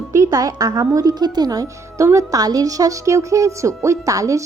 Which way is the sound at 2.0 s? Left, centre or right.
Right.